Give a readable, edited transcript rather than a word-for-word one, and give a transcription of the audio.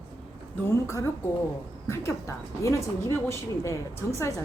너무 가볍고 칼 게 없다. 얘는 지금 250인데 정 사이즈.